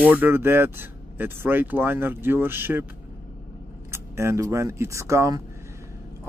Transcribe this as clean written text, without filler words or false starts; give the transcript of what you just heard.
Ordered that at Freightliner dealership, and when it's come,